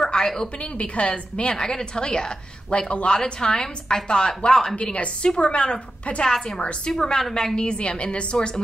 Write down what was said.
Eye-opening because, man, I gotta tell you, like a lot of times I thought, wow, I'm getting a super amount of potassium or a super amount of magnesium in this source. And